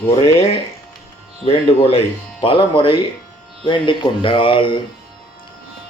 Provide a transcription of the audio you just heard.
ஒரே வேண்டுகோளை பல முறை வேண்டிக் கொண்டால்.